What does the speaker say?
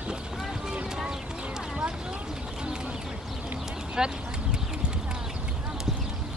Red.